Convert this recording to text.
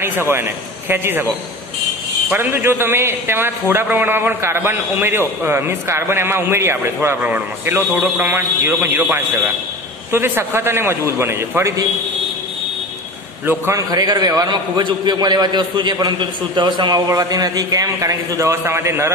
શકો, એને ખેંચી શકો. પરંતુ જો તમે તેમાં થોડા પ્રમાણમાં પણ કાર્બન ઉમેર્યો, મીન્સ કાર્બન એમાં ઉમેરીએ આપણે થોડા પ્રમાણમાં, કેટલો થોડો પ્રમાણ? 0.05%, તો તે સખત અને મજબૂત બને છે. ફરીથી, લોખંડ ખરેખર વ્યવહારમાં ખૂબ જ ઉપયોગમાં લેવાતી વસ્તુ છે, પરંતુ શુદ્ધ અવસ્થામાં વપરાતી નથી. કેમ? કારણ કે શુદ્ધ અવસ્થામાં તે નરમ.